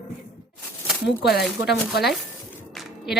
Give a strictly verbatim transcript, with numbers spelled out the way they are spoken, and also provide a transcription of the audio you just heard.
মুগ কলাই, গোটা মুগ কলাই। এটা।